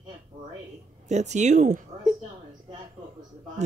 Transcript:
That's you.